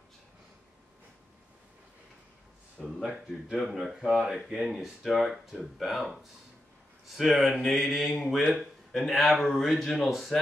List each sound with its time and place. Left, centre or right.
3.0 s speech: centre